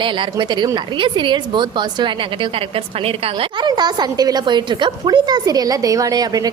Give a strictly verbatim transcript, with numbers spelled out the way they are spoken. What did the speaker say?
எல்லாருக்குமே தெரியும். நிறைய serials both positive and negative characters பண்ணியிருக்காங்க. கரண்டா சன் டிவில போயிட்டு இருக்க புனிதா சீரியல்ல தெய்வானை அப்படின்ற.